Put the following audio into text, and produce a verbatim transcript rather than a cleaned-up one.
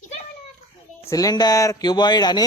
Cylinder, cuboid आणि.